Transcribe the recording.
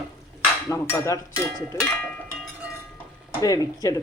നമുക്കത് അടച്ച് വെച്ചിട്ട് വേവിച്ചെടുക്കാം.